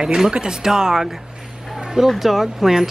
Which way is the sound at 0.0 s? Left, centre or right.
Right.